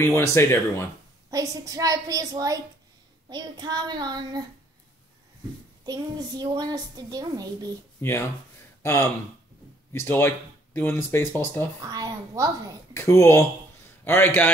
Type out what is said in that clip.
Do you want to say to everyone? Please subscribe, please like, leave a comment on things you want us to do, maybe. Yeah. You still like doing this baseball stuff? I love it. Cool. All right, guys.